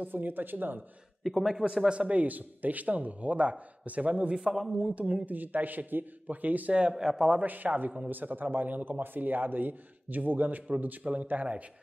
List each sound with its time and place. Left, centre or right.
0.0 s a man's voice: right
1.2 s a man's voice: centre
1.9 s a man's voice: right
4.3 s a man's voice: centre
4.9 s a man's voice: right
6.7 s speech: right
7.0 s a man's voice: centre
7.4 s a man's voice: right